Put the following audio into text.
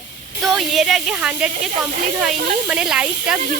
তো এর আগে 100K complete হয়নি, মানে লাইকটা ভিউ।